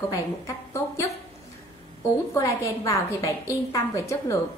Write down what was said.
Của bạn một cách tốt nhất. Uống collagen vào thì bạn yên tâm về chất lượng.